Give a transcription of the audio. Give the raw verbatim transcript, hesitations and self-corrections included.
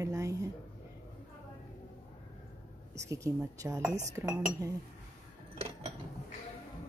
लाए हैं। इसकी कीमत चालीस क्राउन है।